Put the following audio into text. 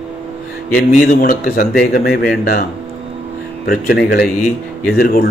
என் மீது உனக்கு சந்தேகமே வேண்டாம். பிரச்சனைகளை எதிர்கொள்ளும்.